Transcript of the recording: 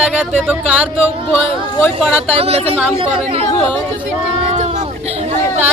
জায়গাতে তো কার তো ওই পাড়াতাই বলেছে নাম করেনি গো।